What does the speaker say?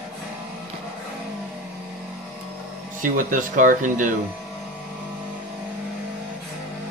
See what this car can do.